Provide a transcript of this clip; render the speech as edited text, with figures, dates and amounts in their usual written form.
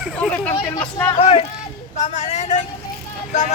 Oh, may pangtilmas na. Oy! Tama na yan, oy! Tama.